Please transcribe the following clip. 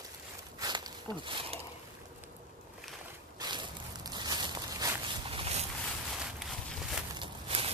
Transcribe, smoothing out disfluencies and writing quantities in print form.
Okay.